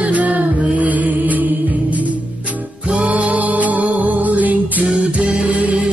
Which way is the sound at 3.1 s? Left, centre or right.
Right.